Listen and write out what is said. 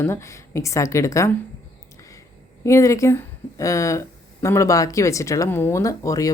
ഒന്ന് മിക്സാക്കി എടുക്കാം. ഇനി ഇതിലേക്ക് നമ്മൾ ബാക്കി വെച്ചിട്ടുള്ള 3 ഒറിയോ.